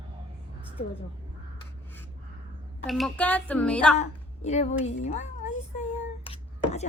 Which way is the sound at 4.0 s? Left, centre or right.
Left.